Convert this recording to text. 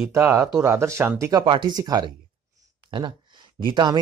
गीता तो रादर शांति का पाठ ही सिखा रही है, है ना। गीता हमें।